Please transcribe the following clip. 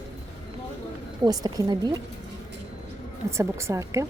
Ось такий набір. Це боксерки.